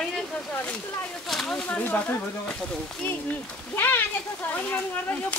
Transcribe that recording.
पुरै बाटै भइरहेको छ त।